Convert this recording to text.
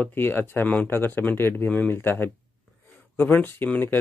ही अच्छा अमाउंट है अगर 78 भी हमें मिलता है। तो फ्रेंड्स ये मैंने कर।